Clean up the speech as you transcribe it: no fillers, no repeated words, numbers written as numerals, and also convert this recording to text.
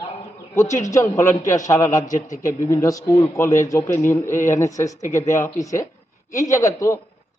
25 জন volunteer সারা রাজ্যের থেকে বিভিন্ন school, college, open NSS থেকে দেওয়া হয়েছে। এই জায়গা তো।